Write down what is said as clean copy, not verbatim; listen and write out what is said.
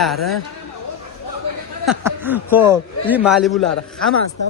Xo'p, и Malibulari hammasidan.